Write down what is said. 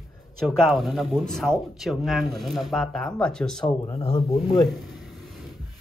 Chiều cao của nó là 46, chiều ngang của nó là 38 và chiều sâu của nó là hơn 40.